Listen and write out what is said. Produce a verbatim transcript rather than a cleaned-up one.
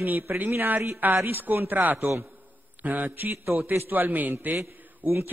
Preliminari ha riscontrato, eh, cito testualmente, un